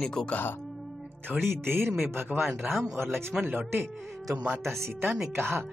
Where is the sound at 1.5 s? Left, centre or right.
Right.